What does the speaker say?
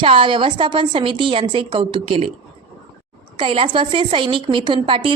शाळा व्यवस्थापन समिती यांचे कौतुक केले. कैलासवासी सैनिक मिथुन पाटील.